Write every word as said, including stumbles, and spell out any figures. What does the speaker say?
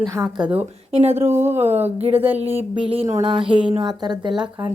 ಹಾಕೋದು. ಏನಾದರೂ ಗಿಡದಲ್ಲಿ ಬಿಳಿ ನೊಣ, ಹೇನು ಆ ಥರದ್ದೆಲ್ಲ ಕಾಣಿಸ್.